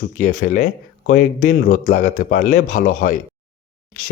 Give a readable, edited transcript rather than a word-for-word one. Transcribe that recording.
শুকিয়ে ফেলে কয়েকদিন রোদ লাগাতে পারলে ভালো হয়।